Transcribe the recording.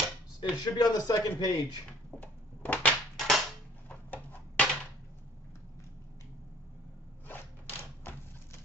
It should be on the second page.